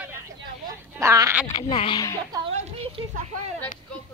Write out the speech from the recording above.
Ah, no, no. Se acabó el risis afuera.